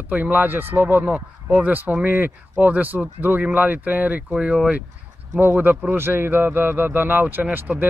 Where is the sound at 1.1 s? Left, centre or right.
Centre.